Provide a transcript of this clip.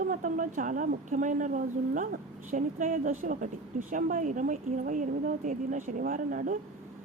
మతంలో చాలా ముఖ్యమైన రోజుల్లో శని త్రయోదశి ఒకటి. డిసెంబర్ 28వ తేదీన శనివారం నాడు.